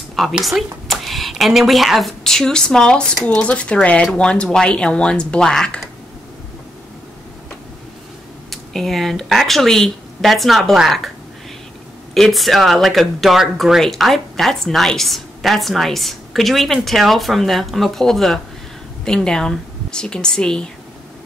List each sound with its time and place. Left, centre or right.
0.4 s speech: centre
8.5 s a woman's voice: centre
12.1 s a woman's voice: centre